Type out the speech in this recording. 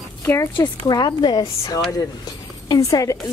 Garrick just grabbed this. No, I didn't. And said,